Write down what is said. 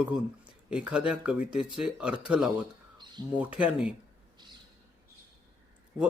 बघून एखाद्या कवितेचे अर्थ लावत मोठ्याने व.